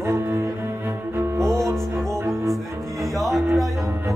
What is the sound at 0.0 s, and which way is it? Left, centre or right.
Cello, right.